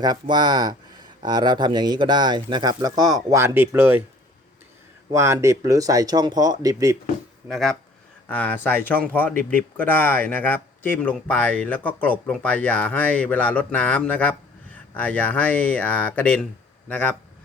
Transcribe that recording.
ครับว่า เราทำอย่างนี้ก็ได้นะครับ แล้วก็หว่านดิบเลย หว่านดิบหรือใส่ช่องเพาะดิบๆนะครับ ใส่ช่องเพาะดิบๆก็ได้นะครับ จิ้มลงไปแล้วก็กลบลงไปอย่าให้เวลารดน้ำนะครับ อย่าให้กระเด็นนะครับ